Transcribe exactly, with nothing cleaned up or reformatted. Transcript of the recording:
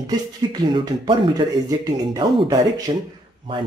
This three kilonewton per meter is acting in downward direction.